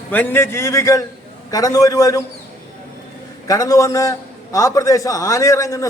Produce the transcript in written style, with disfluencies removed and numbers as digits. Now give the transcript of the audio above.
വന്യജീവികൾ കടന്നു വരുവാനും കടന്നു വന്ന് ആ പ്രദേശം ആനയിറങ്ങുന്ന.